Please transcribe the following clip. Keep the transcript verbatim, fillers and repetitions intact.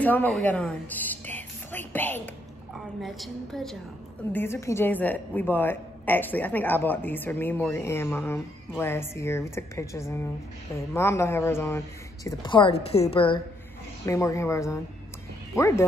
Tell them what we got on. Shh, they're sleeping. Our matching pajamas. These are P Js that we bought. Actually, I think I bought these for me, Morgan, and Mom last year. We took pictures in them. But Mom don't have hers on. She's a party pooper. Me and Morgan have ours on. We're done.